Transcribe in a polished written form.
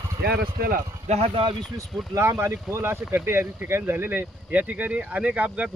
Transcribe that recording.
या रस्त्याला 10-10, 20-20 फूट लांब आणि खोल असे खड्डे या ठिकाणी झालेले आहे. या ठिकाणी अनेक अपघात.